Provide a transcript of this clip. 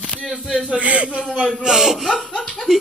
Yes, yes, yes, my flower.